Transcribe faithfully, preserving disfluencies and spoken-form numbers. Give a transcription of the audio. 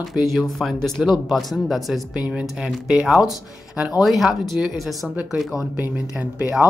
Page, you'll find this little button that says payment and payouts, and all you have to do is just simply click on payment and payout.